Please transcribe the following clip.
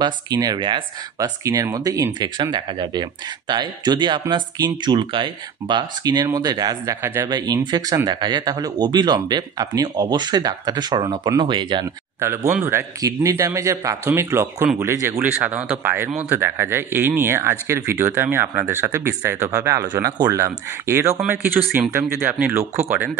বা স্কিনের র্যাশ বা স্কিনের মধ্যে ইনফেকশন দেখা যাবে। তাই যদি আপনার স্কিন চুলকায় বা স্কিনের মধ্যে র্যাশ দেখা যায় বা ইনফেকশন দেখা যায়, তাহলে অবিলম্বে আপনি অবশ্যই ডাক্তারের শরণাপন্ন হয়ে যান। তাহলে বন্ধুরা, কিডনি ড্যামেজের প্রাথমিক লক্ষণগুলি যেগুলি সাধারণত পায়ের মধ্যে দেখা যায়, এই নিয়ে আজকের ভিডিওতে আমি আপনাদের সাথে বিস্তারিতভাবে আলোচনা করলাম। এই রকমের কিছু সিমটম যদি আপনি লক্ষ্য করেন,